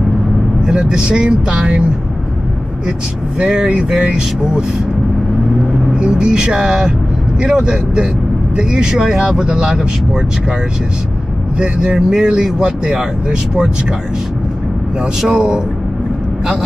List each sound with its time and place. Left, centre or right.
0.7 s speech: centre
3.3 s speech: centre
5.9 s speech: centre
11.5 s speech: centre
15.3 s speech: centre